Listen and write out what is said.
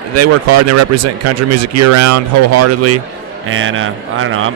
They work hard and they represent country music year-round wholeheartedly. And I don't know,